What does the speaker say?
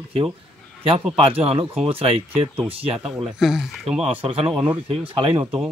Khe ou, keha pho panch jona nouhkhong wo chrai khe tongsi ha taoh wo le. Tongmo ang sorkar no onurodh khe ou, salai no tong ou.